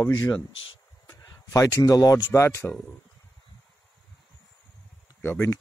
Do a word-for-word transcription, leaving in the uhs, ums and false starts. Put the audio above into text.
Provisions, fighting the Lord's battle. You have been